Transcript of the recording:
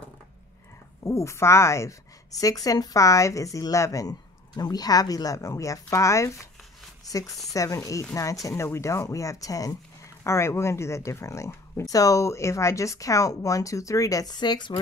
Ooh, 5. 6 and 5 is 11. And we have 11. We have 5, 6, 7, 8, 9, 10. No, we don't. We have 10. All right, we're going to do that differently. So if I just count 1, 2, 3, that's 6. We're